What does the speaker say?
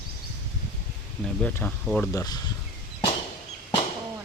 ને બેઠા ઓર્ડર.